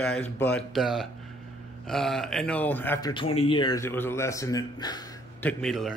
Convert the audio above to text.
Guys, but I know after 20 years, it was a lesson that took me to learn.